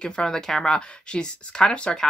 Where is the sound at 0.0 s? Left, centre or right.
Left.